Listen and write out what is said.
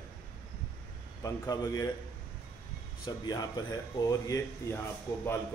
पंखा वगैरह सब यहाँ पर है। और ये यहाँ आपको बालकनी।